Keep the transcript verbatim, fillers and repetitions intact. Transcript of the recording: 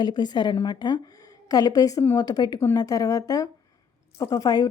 కలిపేశారనమాట. కలిపేసి మూత పెట్టుకున్న తర్వాత ఒక ఫైవ్.